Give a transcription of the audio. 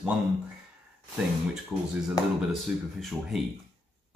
One thing which causes a little bit of superficial heat.